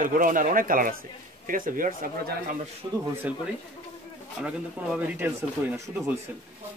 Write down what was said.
গোডাউনে আর অনেক কালার আছে, ঠিক আছে ভিউয়ার্স। আপনারা জানেন আমরা শুধু হোলসেল করি, আমরা কিন্তু কোনোভাবে রিটেল সেল করি না, শুধু হোলসেল।